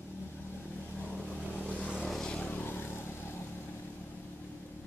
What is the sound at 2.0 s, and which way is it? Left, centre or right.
Vehicle, centre.